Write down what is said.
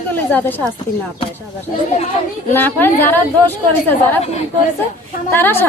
যাতে শাস্তি না পায়, সাজা না পায়, যারা দোষ করেছে, যারা খুন করেছে তারা।